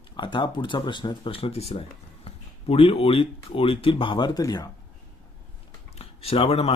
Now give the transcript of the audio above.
आता हा पुढचा प्रश्न, प्रश्न तिसरा आहे. पुढील ओळीतील भावार्थ लिहा. श्रावण.